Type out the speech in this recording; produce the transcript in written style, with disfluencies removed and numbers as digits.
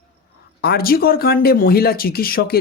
আরজিকর কাণ্ডে মহিলা চিকিৎসকের।